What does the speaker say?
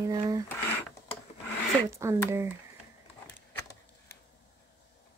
See what's under.